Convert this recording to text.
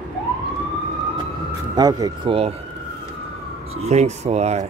Okay, cool. Thanks a lot.